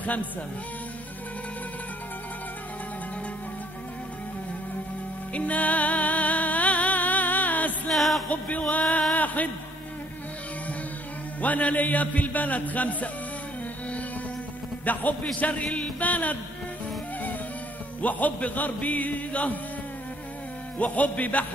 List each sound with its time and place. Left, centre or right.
0.0 s speech: left
5.3 s music: left
7.9 s music: centre
8.5 s a man's voice: left
9.1 s a sound: left
11.4 s a man's voice: left
14.9 s a man's voice: left
18.0 s a man's voice: left
20.7 s a man's voice: left